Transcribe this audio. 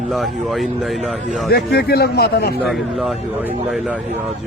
লিল্লাহি ওয়া ইন্না ইলাইহি রাজিউন। দেখতে দেখতে লোক মাথা নষ্ট। ইন্না লিল্লাহি ওয়া ইন্না ইলাইহি রাজিউন।